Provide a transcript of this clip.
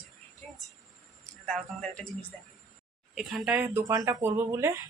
ঠিক আছে, দাঁড়াও তোমাদের একটা জিনিস দেখাই। এখানটায় দোকানটা করবো বলে।